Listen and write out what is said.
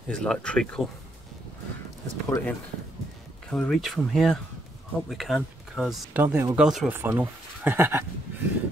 Is like treacle. Let's pour it in. Can we reach from here? Hope we can, because I don't think we'll go through a funnel.